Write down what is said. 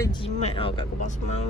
Jimat tau kat Kubang Semang.